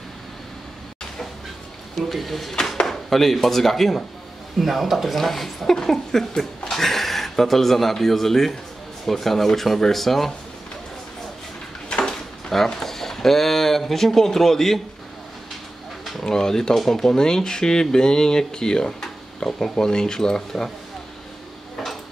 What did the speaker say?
Coloquei todos eles. Olha aí, pode desligar aqui, Renan? Não, tá atualizando a BIOS, tá? Tá atualizando a BIOS ali, colocando a última versão. Tá? A gente encontrou ali. Ó, ali tá o componente, bem aqui, ó. Tá o componente lá, tá?